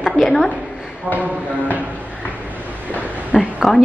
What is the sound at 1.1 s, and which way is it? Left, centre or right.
Speech, right.